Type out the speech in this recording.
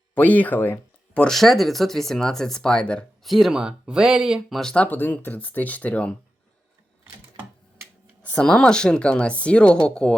Поїхали! Porsche 918 Spyder. Фірма Велі, масштаб 1 к 34. Сама машинка у нас сірого кольору.